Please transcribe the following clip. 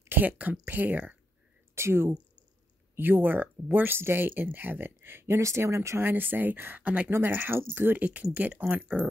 can't compare to your worst day in heaven. You understand what I'm trying to say? I'm like, no matter how good it can get on earth,